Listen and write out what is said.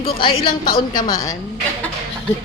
Ay, ilang taon ka maan?